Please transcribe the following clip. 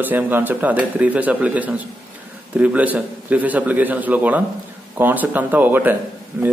Same concept. అదే three phase applications, three phase అప్లికేషన్స్లో కూడా concept అంతా ఒకటే. మీరు.